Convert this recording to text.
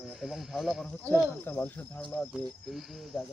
এবং ধারণা করা হচ্ছে, এখানকার মানুষের ধারণা যে এই যে জায়গা।